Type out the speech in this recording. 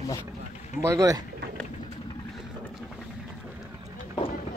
ভয় করে।